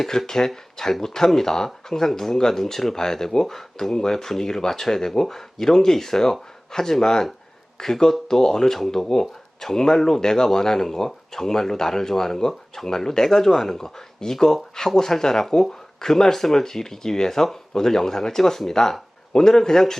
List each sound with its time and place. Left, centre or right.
0.3 s speech: centre